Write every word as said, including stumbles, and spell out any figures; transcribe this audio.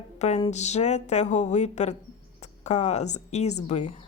Пенже tego випертка з ізби.